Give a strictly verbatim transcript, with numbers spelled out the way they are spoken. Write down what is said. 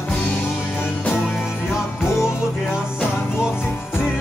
Kuljen, kuljen ja kulkeassan vuoksi.